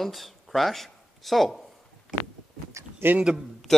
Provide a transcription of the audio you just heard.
Crash. So, in the